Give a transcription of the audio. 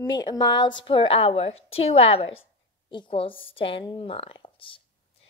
miles per hour. 2 hours equals 10 miles.